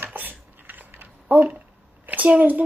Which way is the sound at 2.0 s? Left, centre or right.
Right.